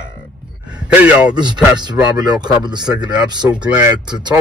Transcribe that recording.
Hey y'all, this is Pastor Robert L. Carver II. I'm so glad to talk.